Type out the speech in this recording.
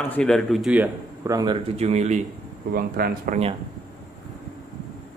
Sih dari 7 ya, kurang dari 7 mili lubang transfernya.